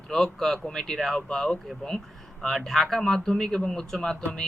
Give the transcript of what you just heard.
কমিটির আহ্বায়ক এবং ঢাকা মাধ্যমিক এবং উচ্চ মাধ্যমিক।